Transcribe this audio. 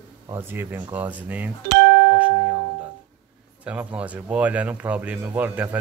Hacıyevin Qazinin başının yanındadır. Cənab nazir, bu ailənin problemi var. Dəfələrlə.